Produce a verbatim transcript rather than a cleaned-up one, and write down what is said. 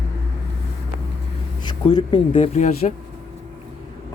Şu kuyruk milin debriyajı.